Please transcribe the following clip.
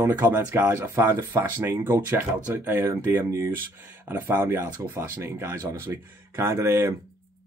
In the comments, guys. I found it fascinating. Go check out DM News, and I found the article fascinating, guys, honestly. Kind of.